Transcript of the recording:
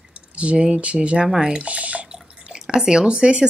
Gente, jamais. Assim, eu não sei se